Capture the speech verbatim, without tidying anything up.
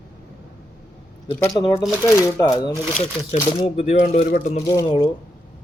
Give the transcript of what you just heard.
ഇത് പെട്ടെന്ന് പെട്ടെന്ന് കഴിയും കേട്ടോ. ഇത് നമുക്ക് സെക്കൻഡ് സ്റ്റഡ് മൂക്കുത്തി വേണ്ടവർ പെട്ടെന്ന് പോകുന്നോളൂ.